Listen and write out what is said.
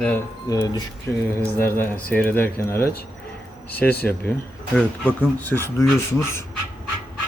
Düşük hızlarda seyrederken araç ses yapıyor. Evet, bakın sesi duyuyorsunuz.